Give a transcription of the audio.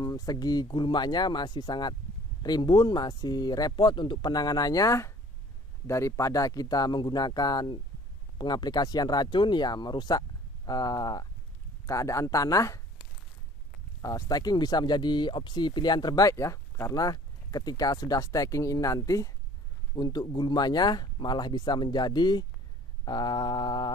Segi gulmanya masih sangat rimbun, masih repot untuk penanganannya. Daripada kita menggunakan pengaplikasian racun yang merusak keadaan tanah, staking bisa menjadi opsi pilihan terbaik ya, karena ketika sudah staking ini nanti untuk gulmanya malah bisa menjadi